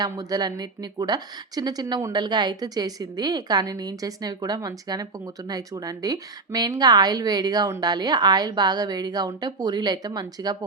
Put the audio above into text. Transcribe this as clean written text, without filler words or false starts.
ఆ ముద్దలన్నిటిని కూడా చిన్న చిన్న ఉండలుగా అయితే చేసింది. కానీ నేను చేసినవి కూడా మంచిగానే పొంగుతున్నాయి చూడండి. మెయిన్గా ఆయిల్ వేడిగా ఉండాలి. ఆయిల్ బాగా వేడిగా ఉంటే పూరీలు అయితే మంచిగా.